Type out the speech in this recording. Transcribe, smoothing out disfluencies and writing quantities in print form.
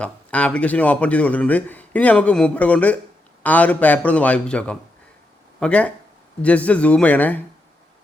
Application open ചെയ്ത് കൊടുത്തിട്ടുണ്ട്. ഇനി നമുക്ക് മൂപ്പരെ കൊണ്ട് ആ ഒരു പേപ്പർ ഒന്ന് വായിപ്പിച്ച് നോക്കാം. Okay, just zoom ചെയ്യണേ.